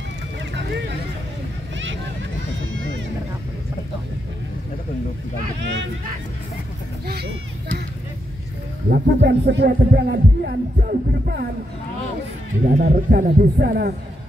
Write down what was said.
Lakukan sebuah tendangan Dian jauh ke depan. Tidak ada rekan di sana.